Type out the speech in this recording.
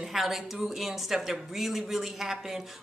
How they threw in stuff that really, really happened.